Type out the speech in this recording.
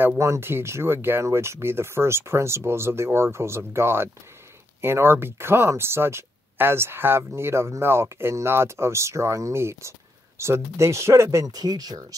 That one teach you again, which be the first principles of the oracles of God, and are become such as have need of milk and not of strong meat. So they should have been teachers.